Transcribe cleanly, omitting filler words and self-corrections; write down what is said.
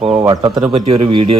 അപ്പോൾ വട്ടത്തിനെ പറ്റി ഒരു വീഡിയോ.